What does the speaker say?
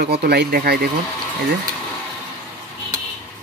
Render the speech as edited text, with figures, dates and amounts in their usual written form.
কত লাইন দেখায় দেখুন, এই যে।